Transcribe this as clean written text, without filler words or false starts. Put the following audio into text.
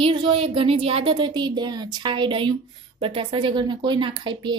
खीर जो एक घणे जी आदत होई थी, छाय ॾहियूं, बट असांजे घर में कोई ना खाई पिए।